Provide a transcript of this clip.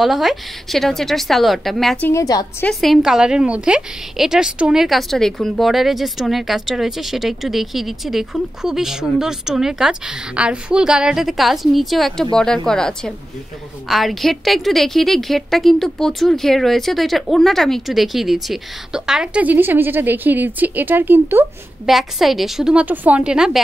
বলা হয়, সেটা হচ্ছে এটার সালোয়ারটা ম্যাচিংয়ে যাচ্ছে সেম কালারের মধ্যে। এটার স্টোনের কাজটা দেখুন, বর্ডারে যে স্টোনের কাজটা রয়েছে সেটা একটু দেখিয়ে দিচ্ছি। দেখুন খুবই সুন্দর স্টোনের কাজ, আর ফুল গালাটাতে কাজ, নিচেও একটা বর্ডার করা আছে। আর ঘেরটা একটু দেখিয়ে দিই, ঘেরটা কিন্তু প্রচুর ঘের রয়েছে। তো এটার ওড়নাটা আমি একটু দেখিয়ে দিচ্ছি। তো আরেকটা জিনিস আমি যেটা দেখিয়ে দিচ্ছি, এটার কিন্তু ব্যাক সাইডে শুধুমাত্র ফ্রন্টে না, ব্যাক।